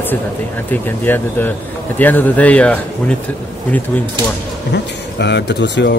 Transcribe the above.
That's it. I think at the end of the day, we need to win four. That was your